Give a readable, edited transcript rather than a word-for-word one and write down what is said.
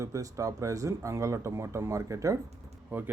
Rupees top price in Angallu tomato market. Okay.